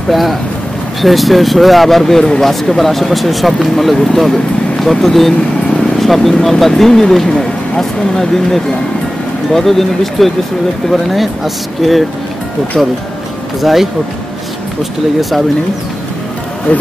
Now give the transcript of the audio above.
Fresh ট্রেশ হয়ে আবার বের হবো। আজকে আবার আশেপাশে শপিং মলে ঘুরতে হবে। গতদিন শপিং মল বা দিনই দেখি নাই, আজকে মনে হয় দিন দেখলাম। গতদিন বৃষ্টি হইতেছিল, দেখতে পারি নাই, আজকে ঘুরতে হবে। যাই হোস্টেলে গিয়ে চাবি নেই। এই।